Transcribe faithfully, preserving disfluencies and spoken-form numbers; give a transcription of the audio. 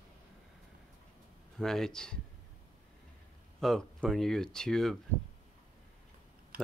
Right. Open YouTube.